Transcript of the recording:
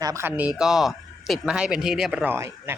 นะครับคันนี้ก็ติดมาให้เป็นที่เรียบร้อยนะ